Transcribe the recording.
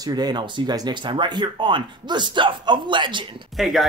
Your day, and I will see you guys next time right here on The Stuff of Legend. Hey guys.